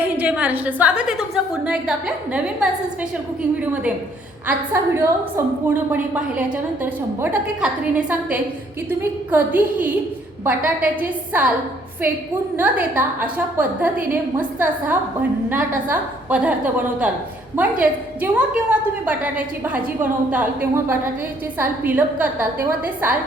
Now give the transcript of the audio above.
हिंद, जय महाराष्ट्र. स्वागत आहे तुमचं पुन्हा एकदा आपल्या नवीन monsoon special cooking व्हिडिओमध्ये. आजचा व्हिडिओ संपूर्णपणे पाहिल्याच्या नंतर 100% खात्रीने सांगते की तुम्ही कधीही बटाट्याचे साल फेकून न देता अशा पद्धतीने मस्त असा भन्नाट असा पदार्थ बनवताल. म्हणजेच जेव्हा केव्हा तुम्ही बटाट्याची भाजी बनवताल तेव्हा बटाट्याचे साल पिलअप करताल तेव्हा ते साल.